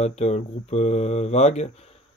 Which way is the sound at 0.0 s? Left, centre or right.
Left.